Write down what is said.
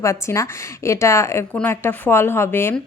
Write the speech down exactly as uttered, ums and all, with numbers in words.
পাচ্ছি না, এটা কোনো একটা ফল হবে।